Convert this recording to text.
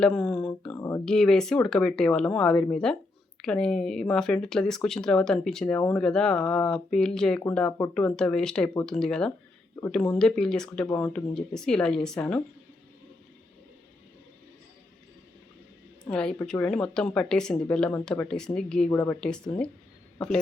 బెల్లం గీ వేసి ఉడకబెట్టే వాళ్ళము ఆవిరి మీద. కానీ మా ఫ్రెండ్ ఇట్లా తీసుకొచ్చిన తర్వాత అనిపించింది, అవును కదా, పీల్ చేయకుండా పొట్టు అంతా వేస్ట్ అయిపోతుంది కదా, ఒకటి ముందే పీల్ చేసుకుంటే బాగుంటుందని చెప్పేసి ఇలా చేశాను. ఇప్పుడు చూడండి మొత్తం పట్టేసింది, బెల్లం అంతా పట్టేసింది, గీ కూడా పట్టేస్తుంది. ఆ ఫ్లేవర్.